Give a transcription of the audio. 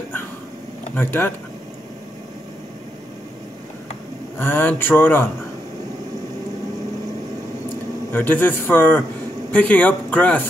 Like that. And throw it on. Now this is for picking up grass.